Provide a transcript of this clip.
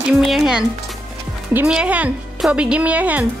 Give me your hand. Give me your hand. Toby, give me your hand.